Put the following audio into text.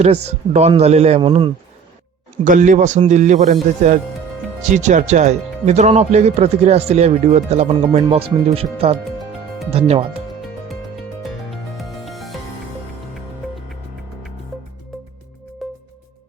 दुसरेच don झालेले आहे, म्हणून गल्लीपासून दिल्लीपर्यंत ची चर्चा आहे. मित्रांनो, आपली काही प्रतिक्रिया असतील या व्हिडिओबद्दल आपण कमेंट बॉक्समध्ये देऊ शकतात. धन्यवाद.